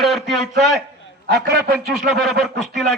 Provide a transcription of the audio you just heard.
वरती यायचं आहे. 11:25 ला बरोबर कुस्ती लागेल.